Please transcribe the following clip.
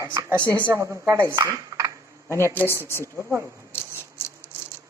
असे ह्याच्यामधून काढायचे आणि या प्लॅस्टिक सीटवर वाळू घालायचे.